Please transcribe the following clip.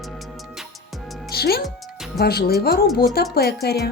Чим важлива робота пекаря?